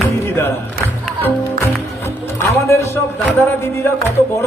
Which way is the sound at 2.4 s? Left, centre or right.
Left.